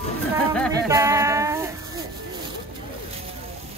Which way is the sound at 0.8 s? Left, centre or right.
Centre.